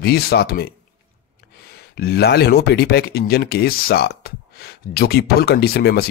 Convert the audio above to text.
भी साथ में। लाल हिनो पेटी पैक इंजन के साथ, जो कि फुल कंडीशन में मशीन।